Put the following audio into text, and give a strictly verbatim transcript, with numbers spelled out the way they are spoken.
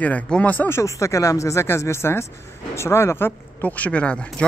Kerak. Bo'lmasa o'sha ustakalarimizga zakaz bersangiz, chiroyli qilib to'qishib beradi.